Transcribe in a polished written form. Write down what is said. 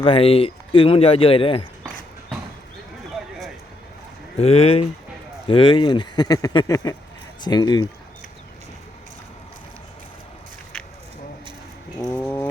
ไปให้อึ่งมันเยาะเย้ยเด้ เฮ้ย เฮ้ย เสียงอึ่ง โอ้